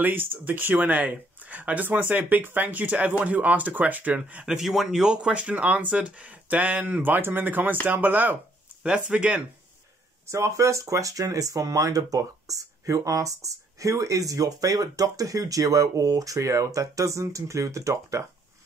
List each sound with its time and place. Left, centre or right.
0.0 s speech: right
4.6 s speech: centre
10.2 s speech: right